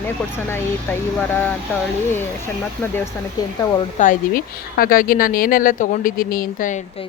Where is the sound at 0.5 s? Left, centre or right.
Centre.